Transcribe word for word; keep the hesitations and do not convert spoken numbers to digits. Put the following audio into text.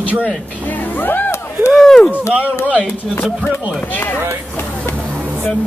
Drink. It's not a right, it's a privilege. And